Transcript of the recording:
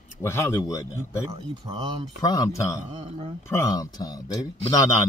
We're Hollywood now, baby. You prime. Prime time. Prime, bro. Prime time, baby. But no.